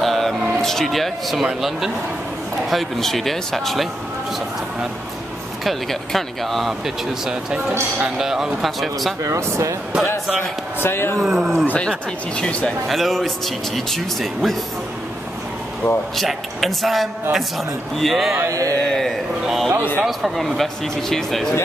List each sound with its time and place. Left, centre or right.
0.0 s vehicle: centre
0.6 s speech: centre
5.6 s speech: centre
8.0 s speech: centre
9.2 s speech: right
10.8 s speech: left
11.1 s speech: centre
11.6 s speech: left
12.8 s speech: centre
16.2 s speech: centre
18.5 s speech: right
18.9 s speech: centre